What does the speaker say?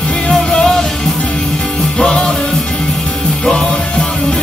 We are rolling, rolling, rolling on the river.